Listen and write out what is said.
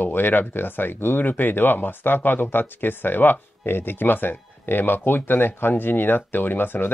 をお選びください。Google Pay ではマスターカードタッチ決済はできません。まあ、こういったね、感じになっておりますので、